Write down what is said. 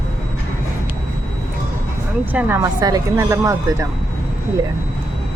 ചന മസാലയ്ക്ക് നല്ല മധുരം ഇല്ലേ?